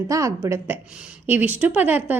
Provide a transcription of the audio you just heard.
ಅಂತ ಆಗಿಬಿಡುತ್ತೆ. ಇವಿಷ್ಟು ಪದಾರ್ಥ.